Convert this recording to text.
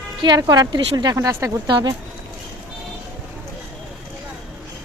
কি আর করার, 30 মিনিট এখন রাস্তা ঘুরতে হবে।